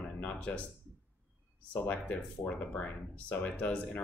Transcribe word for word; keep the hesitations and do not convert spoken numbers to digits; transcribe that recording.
Not just selective for the brain. So it does interact.